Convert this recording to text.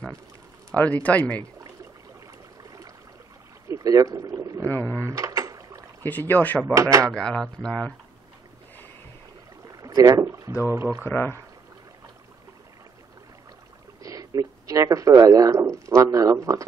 Nem. Hallod, itt vagy még? Itt vagyok. Jó van. Kicsit gyorsabban reagálhatnál Mire? Dolgokra. Mit csinálok a földdel? Van nálam.